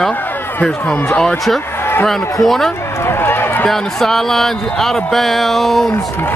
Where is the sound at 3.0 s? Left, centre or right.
Left.